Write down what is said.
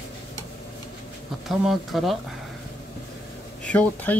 頭から表体。